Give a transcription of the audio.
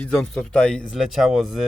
Widząc, co tutaj zleciało z